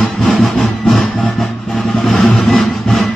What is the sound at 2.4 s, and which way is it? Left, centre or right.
Sawing, centre.